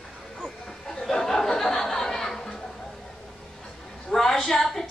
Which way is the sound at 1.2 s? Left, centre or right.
Centre.